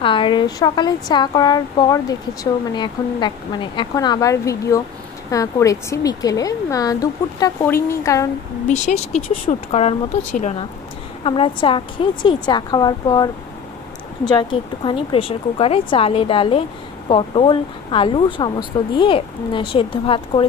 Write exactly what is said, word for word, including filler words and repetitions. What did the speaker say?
আর সকালে চা করার পর দেখেছো, মানে এখন দেখ মানে এখন আবার ভিডিও করেছি বিকেলে, দুপুরটা করিনি কারণ বিশেষ কিছু শ্যুট করার মতো ছিল না। আমরা চা খেয়েছি, চা খাওয়ার পর জয়কে একটুখানি প্রেশার কুকারে চালে ডালে পটল আলু সমস্ত দিয়ে সেদ্ধ ভাত করে।